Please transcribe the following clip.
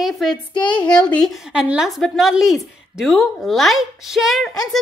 Fit, stay healthy, and last but not least, do like, share and